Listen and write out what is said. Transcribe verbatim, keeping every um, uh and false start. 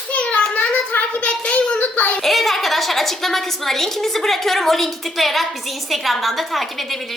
Instagram'dan da takip etmeyi unutmayın. Evet arkadaşlar, açıklama kısmına linkimizi bırakıyorum. O linki tıklayarak bizi Instagram'dan da takip edebilirsiniz.